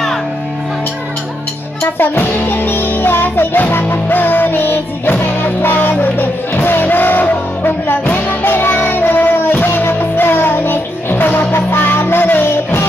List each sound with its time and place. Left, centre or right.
2.0 s music: left